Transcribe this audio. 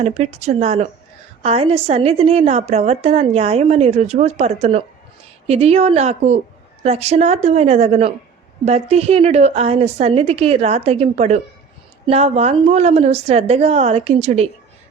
కనిపెట్టుచున్నాను. ఆయన సన్నిధిని నా ప్రవర్తన న్యాయమని రుజువు పరుతును. ఇదియో నాకు రక్షణార్థమైనదగును. భక్తిహీనుడు ఆయన సన్నిధికి రాతగింపడు. నా వాంగ్మూలమును శ్రద్ధగా ఆలకించుడి.